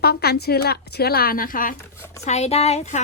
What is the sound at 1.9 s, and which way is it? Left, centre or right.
Speech, centre.